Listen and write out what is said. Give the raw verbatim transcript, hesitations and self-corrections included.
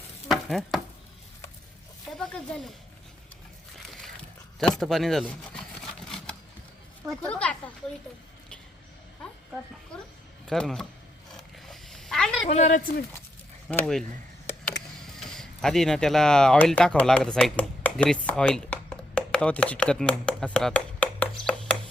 हं? ते बघ झालं. जास्त पाणी झालं. करू का आता उलट? हा? करू? कर ना. होणारच नाही. हां, होईल ना. आधी ना त्याला ऑइल टाकावं लागतं साईडनी, ग्रीस ऑइल, तेव्हा ते चिटकत नाही असं राहत.